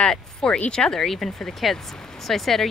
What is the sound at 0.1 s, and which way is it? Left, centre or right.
Speech, centre.